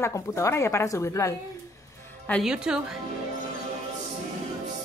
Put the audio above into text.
La computadora ya para subirlo al YouTube.